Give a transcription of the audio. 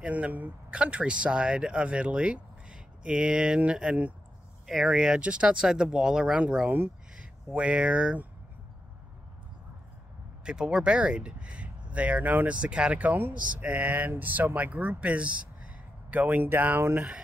In the countryside of Italy, in an area just outside the wall around Rome, where people were buried. They are known as the catacombs, and so my group is going down.